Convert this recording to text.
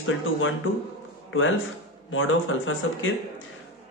Equal to 1 to 12 mod of alpha sub k.